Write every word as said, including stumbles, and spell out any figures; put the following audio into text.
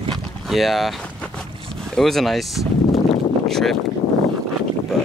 Yeah, it was a nice trip, but.